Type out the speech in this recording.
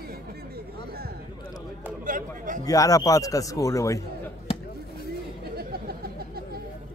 11-5 का स्कोर है भाई।